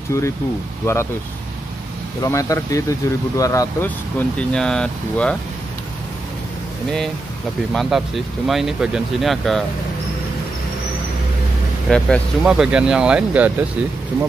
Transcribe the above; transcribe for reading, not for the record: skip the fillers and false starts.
7200 kilometer di 7200, kuncinya 2. Ini lebih mantap sih, cuma ini bagian sini agak grepes, cuma bagian yang lain nggak ada sih, cuma